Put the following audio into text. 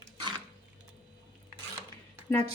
నాకు.